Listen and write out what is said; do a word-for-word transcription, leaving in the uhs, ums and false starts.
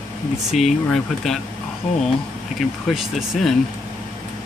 You can see where I put that hole, I can push this in.